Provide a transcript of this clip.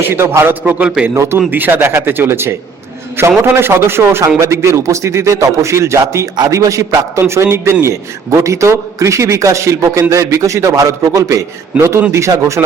বিকশিত ভারত প্রকল্পে নতুন দিশা দেখাতে চলেছে। সংগঠনের সদস্য ও সাংবাদিকদের উপস্থিতিতে তপশিল জাতি আদিবাসী প্রাক্তন সৈনিকদের নিয়ে গঠিত কৃষি বিকাশ শিল্প কেন্দ্রের বিকশিত ভারত প্রকল্পে নতুন দিশা ঘোষণা।